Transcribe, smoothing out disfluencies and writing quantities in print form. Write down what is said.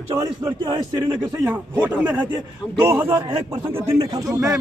40 लड़के आए श्रीनगर से, यहाँ होटल में रहते, 2000 एक पर्सन के दिन में खर्च होता है।